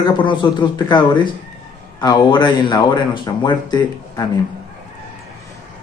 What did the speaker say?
Ruega por nosotros pecadores, ahora y en la hora de nuestra muerte. Amén.